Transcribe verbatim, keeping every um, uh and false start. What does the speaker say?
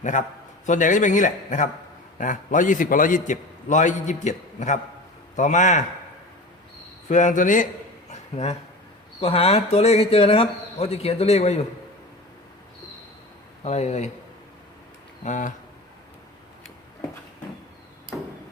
นะครับ ส่วนใหญ่ก็จะเป็นอย่างนี้แหละนะครับนะร้อยยี่สิบกับร้อยยี่สิบเจ็ดร้อยยี่สิบเจ็ดนะครับ ต่อมา เฟืองตัวนี้ นะ ก็หาตัวเลขให้เจอนะครับเราจะเขียนตัวเลขไว้อยู่ อะไรเอ่ย อ่า